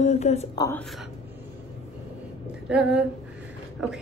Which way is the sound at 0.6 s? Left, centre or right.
Centre.